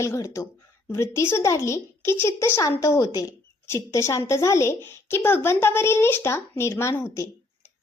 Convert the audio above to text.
घडतो. वृत्ती सुधारली की चित्त शांत होते. चित्त शांत झाले की भगवंतावरील निष्ठा निर्माण होते.